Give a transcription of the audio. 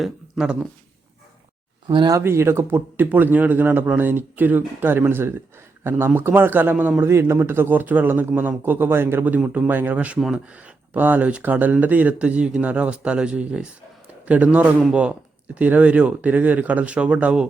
നടന്നു. അങ്ങനെ ആ വീടൊക്കെ പൊട്ടിപ്പൊളിഞ്ഞ് കിടക്കുന്ന കണ്ടപ്പോഴാണ് എനിക്കൊരു കാര്യം മനസ്സിലായത്. കാരണം നമുക്ക് മഴക്കാലമാകുമ്പോൾ നമ്മുടെ വീടിന്റെ മുറ്റത്തൊക്കെ കുറച്ച് വെള്ളം നിൽക്കുമ്പോൾ നമുക്കൊക്കെ ഭയങ്കര ബുദ്ധിമുട്ടും ഭയങ്കര വിഷമമാണ്. അപ്പോൾ ആലോചിച്ച്, കടലിന്റെ തീരത്ത് ജീവിക്കുന്നവരുടെ അവസ്ഥ ആലോചിച്ച് ഗൈസ്. കിടന്നുറങ്ങുമ്പോൾ തിര വരുമോ, തിര കയറി കടൽ ക്ഷോഭം ഉണ്ടാവുമോ?